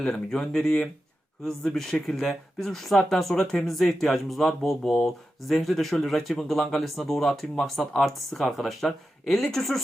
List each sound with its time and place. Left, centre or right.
0.0 s speech: centre
1.5 s speech: centre
3.3 s speech: centre